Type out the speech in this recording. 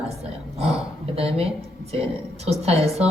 나왔어요. 그 다음에 이제 토스타에서.